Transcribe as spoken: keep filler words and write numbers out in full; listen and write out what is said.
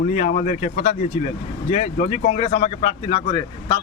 উনি আমাদেরকে কথা দিয়েছিলেন যে যদি কংগ্রেস আমাকে প্রার্থী না করে তার।